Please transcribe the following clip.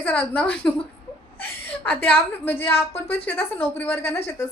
राजना. आता म्हणजे आपण पण शेत असं नोकरीवर का ना शेतस.